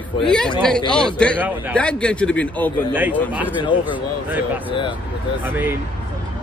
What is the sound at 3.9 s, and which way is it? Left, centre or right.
Speech, centre.